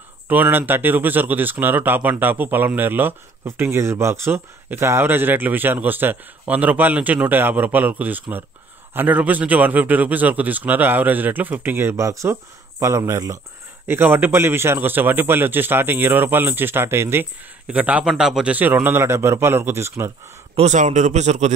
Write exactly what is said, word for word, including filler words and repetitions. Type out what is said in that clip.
Two hundred and thirty rupees వరకు తీసుకున్నారు top and top పలమనేరులో fifteen KG box. ఇక average రేట్ల విషయానికి వస్తే వంద రూపాయల నుంచి నూట యాభై రూపాయల వరకు తీసుకున్నారు. హండ్రెడ్ రూపీస్ నుంచి one fifty rupees వరకు తీసుకున్నారు యావరేజ్ రేట్లు fifteen KG box పలమనేరులో. ఇక వడ్డిపల్లి విషయానికి వస్తే వడ్డిపల్లి వచ్చి స్టార్టింగ్ ఇరవై రూపాయల నుంచి స్టార్ట్ అయింది. ఇక top and top వచ్చేసి రెండు వందల డెబ్బై రూపాయల వరకు తీసుకున్నారు. Two seventy rupees వరకు.